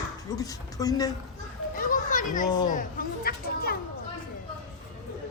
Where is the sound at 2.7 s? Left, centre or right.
Left.